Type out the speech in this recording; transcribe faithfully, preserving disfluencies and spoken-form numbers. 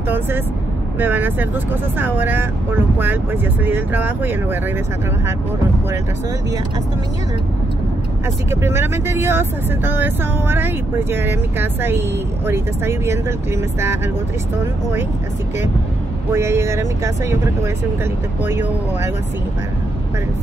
Entonces me van a hacer dos cosas ahora, por lo cual pues ya salí del trabajo y ya no voy a regresar a trabajar por, por el resto del día hasta mañana. Así que primeramente Dios, hacen todo eso ahora y pues llegaré a mi casa y ahorita está lloviendo, el clima está algo tristón hoy, así que voy a llegar a mi casa. Yo creo que voy a hacer un caldito de pollo o algo así para, para el